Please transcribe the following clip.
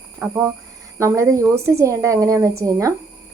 അപ്പോൾ നമ്മളിത് യൂസ് ചെയ്യേണ്ടത് എങ്ങനെയാണെന്ന് വെച്ച് കഴിഞ്ഞാൽ,